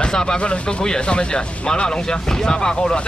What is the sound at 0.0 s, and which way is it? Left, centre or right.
Speech, centre.